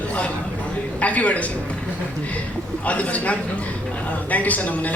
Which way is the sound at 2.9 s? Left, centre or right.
Left.